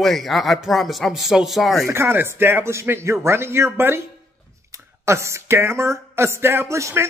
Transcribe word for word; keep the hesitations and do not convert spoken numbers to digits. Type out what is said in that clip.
Way. I, I promise. I'm so sorry. This is the kind of establishment you're running here, buddy? A scammer establishment?